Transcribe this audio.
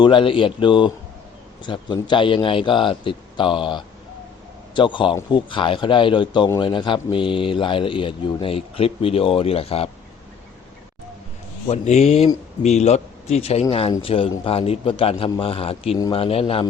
ดูรายละเอียดดู ครับสนใจยังไงก็ติดต่อ เจ้าของผู้ขายเขาได้โดยตรงเลยนะครับ มีรายละเอียดอยู่ในคลิปวิดีโอนี่แหละครับ วันนี้มีรถที่ใช้งานเชิงพาณิชย์เพื่อการทำมาหากินมาแนะนำ